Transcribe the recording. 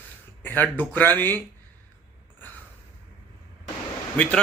ह्या डुकराने. मित्र.